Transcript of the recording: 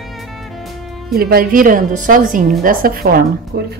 Ele vai virando sozinho, dessa forma.